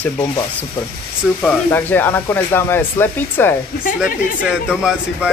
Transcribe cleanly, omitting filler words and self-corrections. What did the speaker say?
Bomba, super. Super. Takže a nakonec dáme slepice. Slepice, domácí.